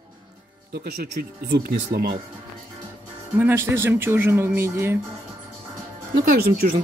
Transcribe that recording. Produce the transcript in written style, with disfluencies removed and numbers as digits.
Только что чуть зуб не сломал. Мы нашли жемчужину в мидии. Ну как жемчужину?